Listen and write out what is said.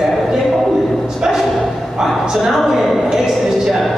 Sabbath day holy, special. All right, so now we're in Exodus chapter